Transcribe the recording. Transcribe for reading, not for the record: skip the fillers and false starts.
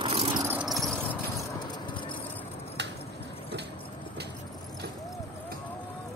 (no speech)